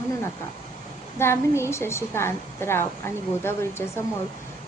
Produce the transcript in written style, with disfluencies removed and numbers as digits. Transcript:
म्हणू नका. दामिनी शशिकांतराव आणि गोदावरीच्या समोर.